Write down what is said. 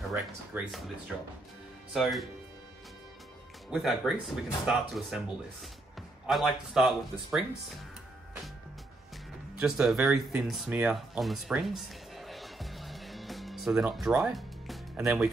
Correct grease for this job. So with our grease, we can start to assemble this. I like to start with the springs. Just a very thin smear on the springs so they're not dry. And then we